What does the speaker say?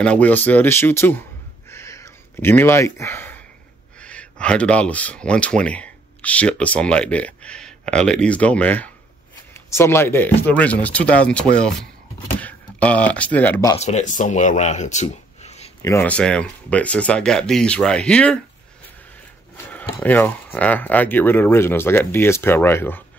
And I will sell this shoe too. Give me like $100, $120 shipped or something like that. I let these go, man. Something like that. It's the original. It's 2012. I still got the box for that somewhere around here too. You know what I'm saying? But since I got these right here, you know, I get rid of the originals. I got the DS pair right here.